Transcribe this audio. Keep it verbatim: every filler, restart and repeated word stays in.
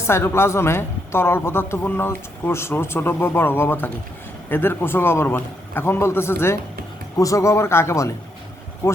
সাইটোপ্লাজমে তরল পদার্থপূর্ণ কোষ ছোট বা বড় গহ্বর থাকে, এদের কোষগহ্বর বলে। এখন বলতেছে যে কোষগহ্বর কাকে বলে? কোষ।